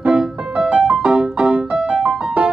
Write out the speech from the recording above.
(no speech)